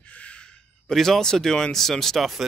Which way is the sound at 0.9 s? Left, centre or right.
Centre.